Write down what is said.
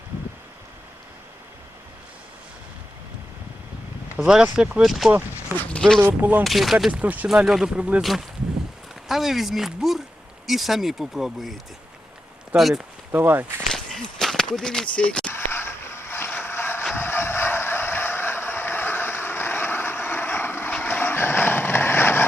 А зараз, як ви тако били ополонку, яка десь товщина льоду приблизно? А ви візьміть бур і самі попробуєте. Віталік, давай. Подивіться, як.